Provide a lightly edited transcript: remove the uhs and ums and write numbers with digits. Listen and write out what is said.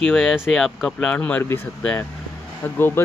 की वजह से आपका प्लांट मर भी सकता है। गोबर।